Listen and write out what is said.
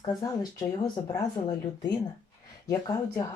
Сказали, що його зобразила людина, яка одягала.